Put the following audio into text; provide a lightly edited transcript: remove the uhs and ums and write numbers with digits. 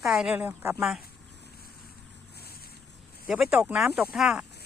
กายเร็วๆกลับมา เดี๋ยวไปตกน้ำตกท่า